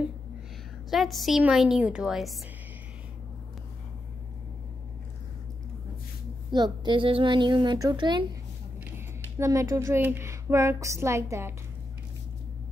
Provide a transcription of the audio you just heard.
Let's see my new toys. Look, this is my new metro train. The metro train works like that.